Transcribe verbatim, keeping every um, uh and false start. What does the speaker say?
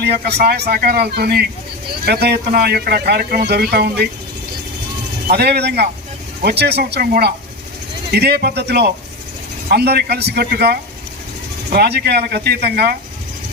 యొక్క సహాయ సహకారాలతోని పెద్ద ఎత్తున ఇక్కడ కార్యక్రమం జరుగుతూ ఉంది. అదేవిధంగా వచ్చే సంవత్సరం కూడా ఇదే పద్ధతిలో అందరి కలిసికట్టుగా, రాజకీయాలకు అతీతంగా.